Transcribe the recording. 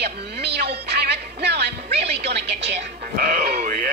You mean old pirate. Now I'm really gonna get you. Oh, yeah.